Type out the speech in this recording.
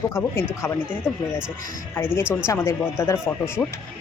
খাবো, কিন্তু খাবার নিতে নিতে ভুলে গেছে। আর এদিকে চলছে আমাদের বরদাদার ফটোশ্যুট।